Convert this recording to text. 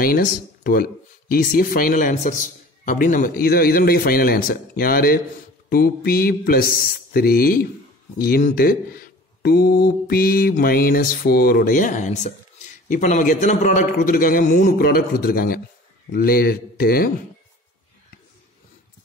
Minus 12 ஈஸியாக final answers அப்படின்னு நம்ம இதனுடைய ஃபைனல் ஆன்சர் யார்? 2p plus 3 into 2p minus 4 உடைய ஆன்சர். இப்போ நமக்கு எத்தனை ப்ராடக்ட் கொடுத்துருக்காங்க? மூணு ப்ராடக்ட் கொடுத்துருக்காங்க. லெட்டு.